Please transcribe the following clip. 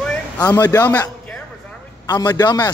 I'm a dumbass. I'm a dumbass.